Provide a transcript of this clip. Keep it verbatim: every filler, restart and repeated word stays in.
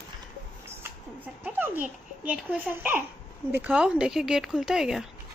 खुल सकता है क्या गेट? गेट खुल सकता है? दिखाओ, देखिए गेट खुलता है क्या?